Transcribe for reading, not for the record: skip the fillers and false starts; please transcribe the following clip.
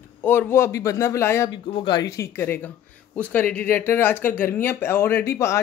और वो अभी बंदा बुलाया, अभी वो गाड़ी ठीक करेगा। उसका रेडिएटर आजकल गर्मियाँ ऑलरेडी।